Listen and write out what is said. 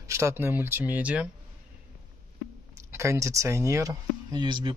Штатная мультимедиа, кондиционер, USB.